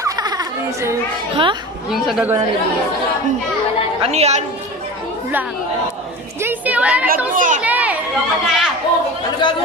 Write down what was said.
Research. Ha? Yung sa gagawa ng review. Ano yan? Vlog. JC, wala na tong sili! Ano gagawin?